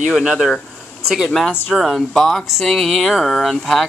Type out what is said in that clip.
You another Ticketmaster unboxing here, or unpacking.